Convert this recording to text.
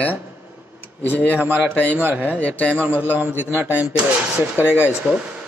ये हमारा टाइमर है। ये टाइमर मतलब हम जितना टाइम पे सेट करेगा इसको।